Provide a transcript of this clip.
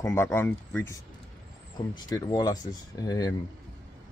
Come back on, we just come straight to Wallace's.